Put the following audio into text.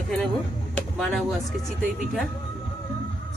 দেখে নেবো, বানাবো আজকে চিতই পিঠা।